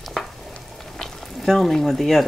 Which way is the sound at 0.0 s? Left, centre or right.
Centre.